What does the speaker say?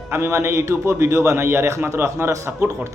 আমি মানে ইউটিউবো ভিডিও বানাইয়ার একমাত্র আপনারা সাপোর্ট করতা।